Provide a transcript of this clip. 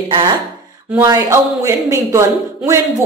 Á. Ngoài ông Nguyễn Minh Tuấn, nguyên vụ